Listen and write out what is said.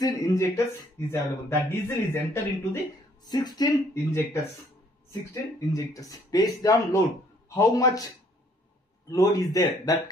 Injectors is available. The diesel is entered into the 16 injectors. 16 injectors based on load. How much load is there? That